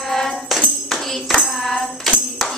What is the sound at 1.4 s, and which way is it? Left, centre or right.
Tambourine, centre.